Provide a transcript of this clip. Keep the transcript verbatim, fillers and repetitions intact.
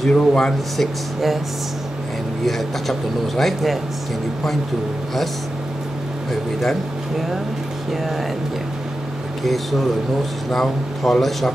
Zero one six. Yes. And you have touched up the nose, right? Yes. Can you point to us? What have we done? Here, here, and here. Okay, so the nose is now taller, sharper.